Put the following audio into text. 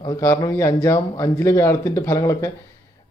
അത് കാരണം ഈ അഞ്ചിലെ വ്യാഴത്തിന്റെ ഫലങ്ങളൊക്കെ.